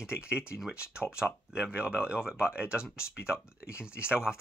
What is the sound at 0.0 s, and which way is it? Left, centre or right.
Speech, centre.